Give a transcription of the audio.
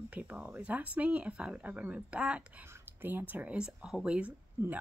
People always ask me if I would ever move back. The answer is always no.